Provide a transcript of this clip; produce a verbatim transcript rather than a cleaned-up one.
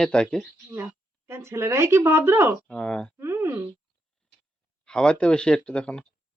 তাকে না, কেন ছেলেরাই কি ভদ্র? হ্যাঁ। হুম। হাওয়াতে বেশি একটু দেখানো।